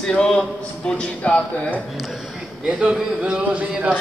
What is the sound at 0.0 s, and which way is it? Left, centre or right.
Speech, centre.